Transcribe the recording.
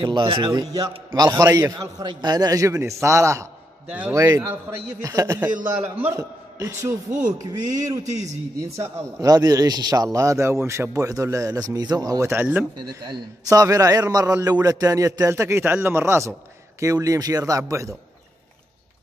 الله سيدي مع الخريف. مع الخريف. أنا عجبني الصراحة، زوين. مع الخريف يطول لي الله العمر وتشوفوه كبير وتيزيد ان شاء الله. غادي يعيش ان شاء الله. هذا هو مشى بوحدو لسميتو، هو تعلم. هذا تعلم صافي، راه غير المرة الأولى الثانية الثالثة كيتعلم من راسو، كيولي يمشي يرضع بوحدو.